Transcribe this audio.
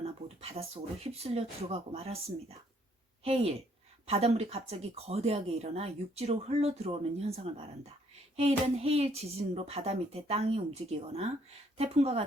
모두 바닷속으로 휩쓸려 들어가고 말았습니다. 해일, 바닷물이 갑자기 거대하게 일어나 육지로 흘러 들어오는 현상을 말한다. 해일은 해일 지진으로 바다 밑에 땅이 움직이거나 태풍과